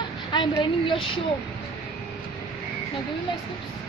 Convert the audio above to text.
I am running your show. Now give me my slips.